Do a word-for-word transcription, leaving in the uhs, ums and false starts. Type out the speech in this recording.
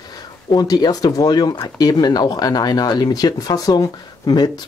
Und die erste Volume eben in auch in einer limitierten Fassung mit.